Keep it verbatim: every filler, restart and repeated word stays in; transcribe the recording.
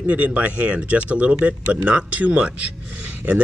It in by hand just a little bit, but not too much. And